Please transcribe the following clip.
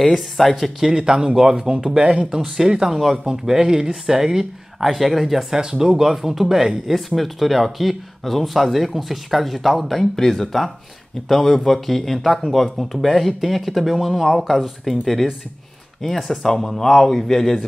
Esse site aqui ele está no gov.br, então se ele está no gov.br, ele segue as regras de acesso do gov.br. Esse primeiro tutorial aqui nós vamos fazer com o certificado digital da empresa, tá? Então eu vou aqui entrar com gov.br, tem aqui também o manual, caso você tenha interesse em acessar o manual e ver ali as